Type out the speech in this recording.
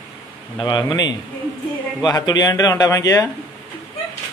ଅଣ୍ଡା ଭାଙ୍ଗୁନି? ହାତୁଡ଼ି ଆଣିରେ ଅଣ୍ଡା ଭାଙ୍ଗିବା।